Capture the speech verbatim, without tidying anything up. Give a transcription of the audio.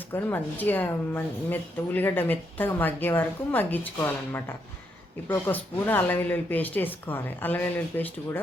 వేసుకొని మంచిగా మెత్త ఉల్లిగడ్డ మెత్తగా మగ్గే వరకు మగ్గించుకోవాలన్నమాట. ఇప్పుడు ఒక స్పూన్ అల్లం వెల్లుల్లి పేస్ట్ వేసుకోవాలి. అల్లం వెల్లుల్లి పేస్ట్ కూడా.